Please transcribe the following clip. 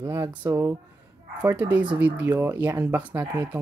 Vlog. So, for today's video, i-unbox natin itong